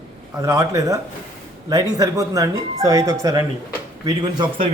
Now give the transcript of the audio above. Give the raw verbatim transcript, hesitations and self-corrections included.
అది రావట్లేదా? లైటింగ్ సరిపోతుందా అండి? సో అయితే ఒకసారి రండి, వీటి గురించి ఒకసారి.